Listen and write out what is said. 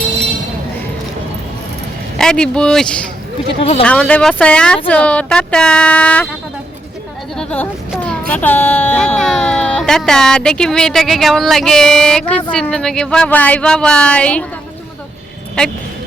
এই দিবুস, আমাদের বাসায় আছো, tata tata tata. দেখি মেয়েটাকে কেমন লাগে, খুব সুন্দর লাগে। বাবাই বাবাই।